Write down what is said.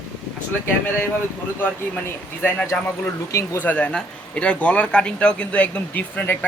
আসলে ক্যামেরা এভাবে ধরে তো আর কি মানে ডিজাইনার জামাগুলোর লুকিং বোঝা যায় না। এটার গলার কাটিংটাও কিন্তু একদম ডিফারেন্ট একটা।